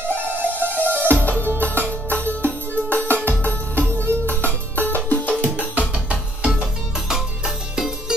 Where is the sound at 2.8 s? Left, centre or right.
Left.